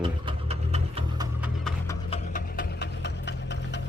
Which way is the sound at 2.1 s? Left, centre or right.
Left.